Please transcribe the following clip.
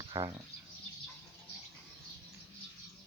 ข้าง